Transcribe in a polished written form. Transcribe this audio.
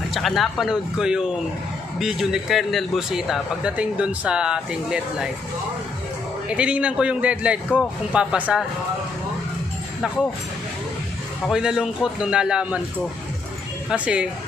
At saka napanood ko yung video ni Colonel Bosita pagdating dun sa ating LED light. E tiningnan ko yung LED light ko kung papasa. Nako, ako'y nalungkot nung nalaman ko. Kasi